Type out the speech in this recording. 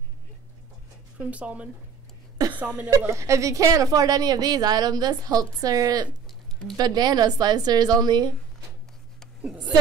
From Salmon. Salmonella. If you can't afford any of these items, this Holzer banana slicer is only.